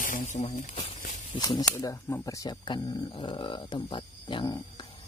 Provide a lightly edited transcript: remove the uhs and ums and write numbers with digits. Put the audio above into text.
Teman semuanya, di sini sudah mempersiapkan tempat yang